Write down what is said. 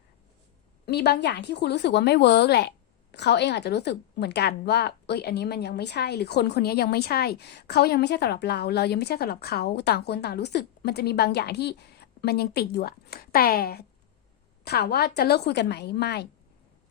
มีบางอย่างที่คุณรู้สึกว่าไม่ work แหละ เขาเองอาจจะรู้สึกเหมือนกันว่า เอ้ย อันนี้มันยังไม่ใช่ หรือคนคนนี้ยังไม่ใช่ เขายังไม่ใช่สำหรับเรา เรายังไม่ใช่สำหรับเขา ต่างคนต่างรู้สึก มันจะมีบางอย่างที่มันยังติดอยู่อะแต่ ถามว่าจะเลิกคุยกันไหม ไม่